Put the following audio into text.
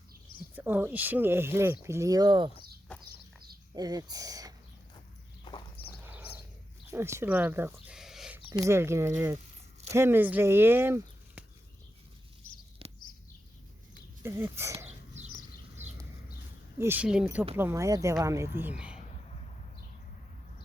Evet, o işin ehli biliyor. Evet. Şuralarda güzel yine de temizleyeyim. Evet. Yeşilliğimi toplamaya devam edeyim.